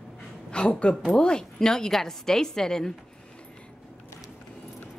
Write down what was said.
Oh, good boy. No, you got to stay sitting.